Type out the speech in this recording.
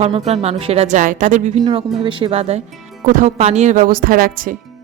ধর্মপ্রাণ মানুষেরা যায়, তাদের বিভিন্ন রকমভাবে সেবা দেয়, কোথাও পানীয়ের ব্যবস্থা রাখছে।